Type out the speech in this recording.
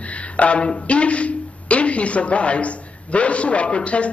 If he survives, those who are protesting.